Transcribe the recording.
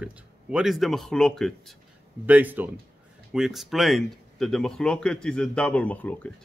What is the machloket based on? We explained that the machloket is a double machloket.